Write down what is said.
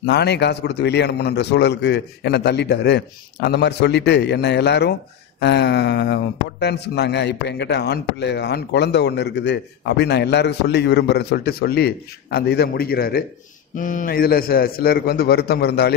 நானே காசு கொடுத்து வெளியே அனுப்பணுன்ற சூழலுக்கு என்னை தள்ளிட்டார். அந்த மாதிரி சொல்லிவிட்டு என்னை எல்லாரும் பொட்டன்னு சொன்னாங்க, இப்போ என்கிட்ட ஆண் பிள்ளை ஆண் குழந்தை ஒன்று இருக்குது அப்படின்னு நான் எல்லாருக்கும் சொல்லி விரும்புகிறேன்னு சொல்லிட்டு சொல்லி அந்த இதை முடிக்கிறாரு. இதில் சிலருக்கு வந்து வருத்தம் இருந்தாலே.